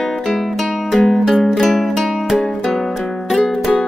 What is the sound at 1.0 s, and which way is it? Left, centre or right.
Music, centre.